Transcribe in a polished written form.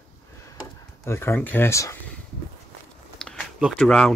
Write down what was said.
of the crankcase. Looked around.